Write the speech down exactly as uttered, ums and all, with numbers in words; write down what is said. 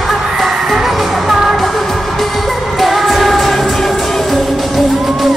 없어. 사랑을 다 버려.